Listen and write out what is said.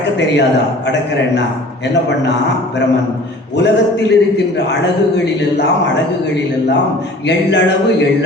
தெரியாதா? அடக்கிறேன்னா என்ன பண்ணா பிரமன், உலகத்தில் இருக்கின்ற அழகுகளிலெல்லாம் எள்ளளவு.